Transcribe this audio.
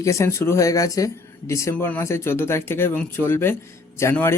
Application শুরু হয়ে গেছে ডিসেম্বর মাসের 14 তারিখ থেকে এবং চলবে জানুয়ারি।